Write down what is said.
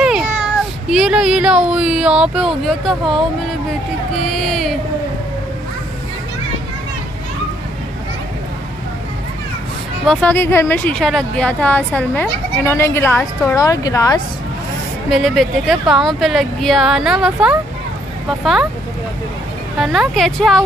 ये लो ये लो, यहाँ पे हो गया तो। हाँ मेरे बेटे के। वफा के घर में शीशा लग गया था असल में, इन्होंने गिलास तोड़ा और गिलास मेरे बेटे के पाँव पे लग गया है ना वफा? वफा है ना? कैसे?